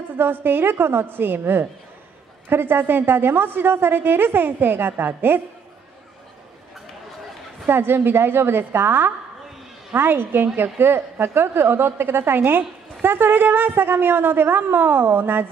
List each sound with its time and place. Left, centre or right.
0.2 s a woman's voice: right
7.6 s a woman's voice: right